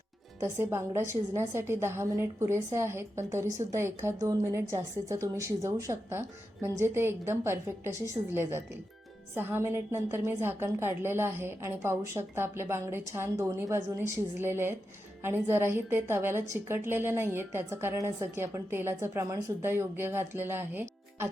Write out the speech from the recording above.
तसे बांगडा शिजण्यासाठी 10 मिनिट पुरेसे आहेत, पण तरीसुद्धा एखाद 2 मिनिट जास्तीचं तुम्ही शिजवू शकता, म्हणजे ते एकदम परफेक्ट असे शिजले जातील. 6 मिनिट नंतर मी झाकण काढलेलं आहे आणि पाहू शकता, आपले बांगडे छान दोन्ही बाजूने शिजलेले आहेत आणि जराही ते तव्याला चिकटलेले नाही आहेत. त्याचं कारण असं की आपण तेलाचं प्रमाणसुद्धा योग्य घातलेलं आहे.